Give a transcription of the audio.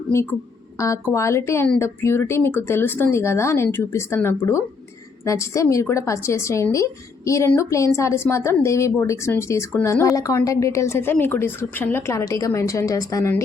మీకు ఆ quality and purity మీకు తెలుస్తుంది కదా నేను చూపిస్తున్నప్పుడు. నచ్చితే మీరు కూడా పర్చేస్ చేయండి. ఈ రెండు ప్లెయిన్ శారీస్ మాత్రం దేవి బోటిక్స్ నుంచి తీసుకున్నాను. వాళ్ళ కాంటాక్ట్ డీటెయిల్స్ అయితే మీకు డిస్క్రిప్షన్లో క్లారిటీగా మెన్షన్ చేస్తానండి.